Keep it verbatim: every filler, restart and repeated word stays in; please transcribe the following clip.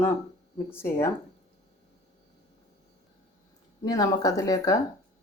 Mix ചെയ്യാം. ഇനി നമുക്കതിലേക്ക്